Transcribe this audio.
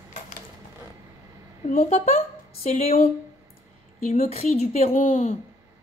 Mon papa, c'est Léon. Il me crie du perron.